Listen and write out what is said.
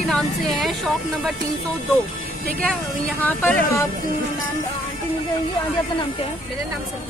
नाम से है, शॉप नंबर 302, ठीक है। यहाँ पर आप मैम आंटी मिल जाएंगी। आंटी आपका नाम क्या है? मेरा नाम।